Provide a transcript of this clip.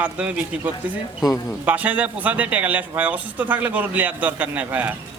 মাধ্যমে বিক্রি করতেছি। বাসায় যায় পোষা দিয়ে টাকা লিয়ে আসবো ভাই, অসুস্থ থাকলে গরু লিয়ার দরকার নাই ভাইয়া।